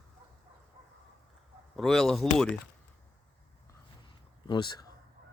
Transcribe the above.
Royal Glory. Ось.